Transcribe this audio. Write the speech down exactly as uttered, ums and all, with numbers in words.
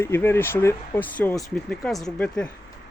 І вирішили ось цього смітника зробити.